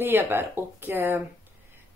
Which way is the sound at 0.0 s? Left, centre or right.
Right.